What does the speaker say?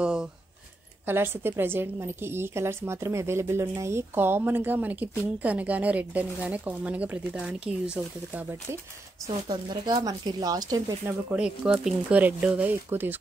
Colours అయితే present మనకి ఈ కలర్స్ మాత్రమే అవైలబుల్ ఉన్నాయి. కామన్గా మనకి పింక్ అనగానే రెడ్ అనగానే కామన్గా ప్రతిదానికి యూజ్ అవుతుంది కాబట్టి సో తొందరగా మనకి లాస్ట్ టైం పెట్టినప్పుడు కూడా ఎక్కువ పింక్ రెడ్ ఎక్కువ తీసుకు.